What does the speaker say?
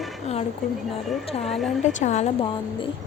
ఆడుకుంటున్నారు. చాలా అంటే చాలా బాగుంది.